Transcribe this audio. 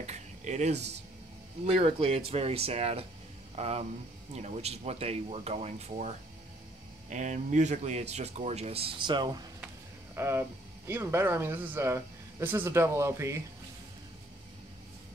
It is, lyrically, it's very sad, you know, which is what they were going for. And musically, it's just gorgeous. So, even better, I mean, this is a double LP.